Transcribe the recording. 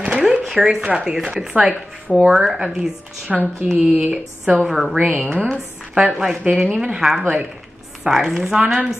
I'm really curious about these. It's like 4 of these chunky silver rings, but like they didn't even have like sizes on them.